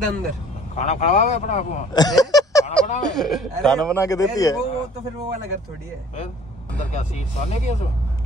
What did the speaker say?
अंदर खाना खवावे अपना आपको, खाना बनावे, खाना बना के देती है। वो तो फिर वो वाला घर थोड़ी है। फिर अंदर क्या सीट सोने की उसमें?